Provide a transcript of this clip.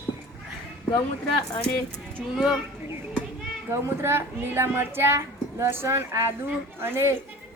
ગૌમૂત્ર અને ચૂનો, ગૌમૂત્ર, લીલા મરચાં, લસણ, આદુ અને.